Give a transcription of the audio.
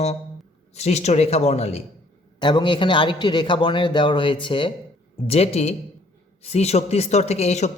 সৃষ্ট রেখা বর্ণালী। এবং এখানে আরেকটি রেখা বর্ণালী দেওয়া রয়েছে, যেটি সি শক্তি স্তর থেকে এ শক্তি।